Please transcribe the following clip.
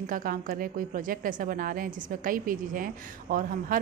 का काम कर रहे हैं, कोई प्रोजेक्ट ऐसा बना रहे हैं जिसमें कई पेजेज हैं और हम हर